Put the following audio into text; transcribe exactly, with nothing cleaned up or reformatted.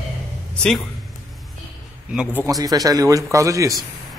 Cinco? Não vou conseguir fechar ele hoje por causa disso.